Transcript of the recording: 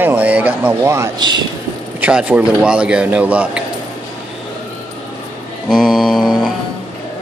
Finally, I got my watch. I tried for it a little while ago, no luck.